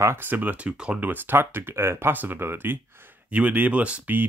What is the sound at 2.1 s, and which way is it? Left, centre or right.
Speech, right.